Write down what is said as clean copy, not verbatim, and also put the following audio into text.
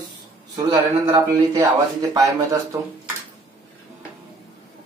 सुरू झाल्यानंतर आपल्याला इथे आवाज इथे पाहायला मिळत असतो.